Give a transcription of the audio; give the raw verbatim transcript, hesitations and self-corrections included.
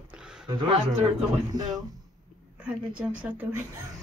The doors are Climb through the window. Piper jumps out the window.